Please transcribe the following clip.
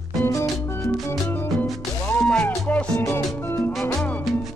Vamos para el Cosmo. Ajá.